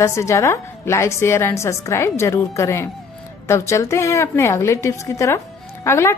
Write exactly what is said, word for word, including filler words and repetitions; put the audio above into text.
से ज़्यादा like, share and subscribe जरूर करें। तब चलते हैं अपने अगले टिप्स की तरफ। अगला।